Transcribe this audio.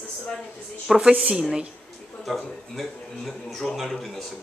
Професійний. Так, не, жодна людина себе.